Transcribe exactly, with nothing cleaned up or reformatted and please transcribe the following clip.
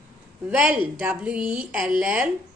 Well, W E L L.